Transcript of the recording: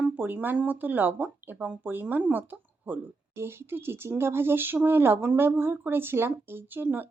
পরিমাণ মতো লবণ এবং পরিমাণ মতো হলুদ। যেহেতু চিচিঙ্গা ভাজার সময় লবণ ব্যবহার করেছিলাম, এই জন্য।